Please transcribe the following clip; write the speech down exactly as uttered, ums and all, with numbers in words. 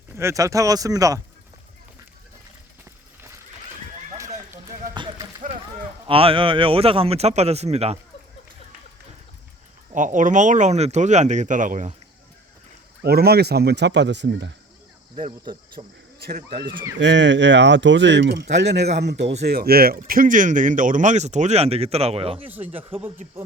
예, 잘 타고 왔습니다. 아, 예, 예, 오다가 한번 자빠졌습니다. 아, 오르막 올라오는데 도저히 안 되겠더라고요. 오르막에서 한번 자빠졌습니다. 내일부터 좀 체력 단련 좀. 예, 예, 아, 도저히, 뭐- 좀 단련해가 한번 더 오세요. 예, 평지에는 되겠는데 오르막에서 도저히 안 되겠더라고요. 거기서 이제 허벅지.